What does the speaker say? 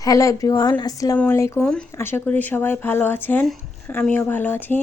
Hello everyone, আসসালামু আলাইকুম। আশা করি সবাই ভালো আছেন, আমিও ভালো আছি।